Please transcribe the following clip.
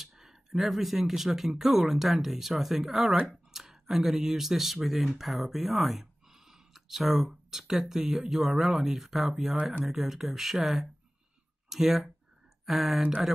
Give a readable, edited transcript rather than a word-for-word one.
And everything is looking cool and dandy. So I think, all right, I'm going to use this within Power BI. So to get the URL I need for Power BI, I'm going to go to GoShare here. And I don't